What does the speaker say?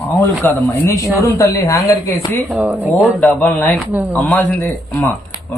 మామూలు కాదమ్మా. ఎన్ని షోరూమ్ తల్లి, హ్యాంగర్ కేసి 499 అమ్మాల్సిందే అమ్మా.